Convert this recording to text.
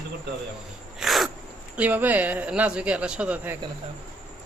করতে হবে আমাকে। এইভাবে নাজুকে এলা সদা থাকে।